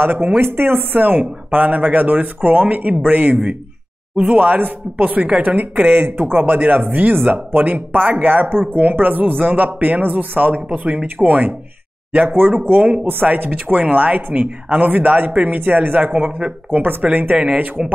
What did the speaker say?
Como uma extensão para navegadores Chrome e Brave. Usuários que possuem cartão de crédito com a bandeira Visa podem pagar por compras usando apenas o saldo que possuem em Bitcoin. De acordo com o site Bitcoin Lightning, a novidade permite realizar compras pela internet com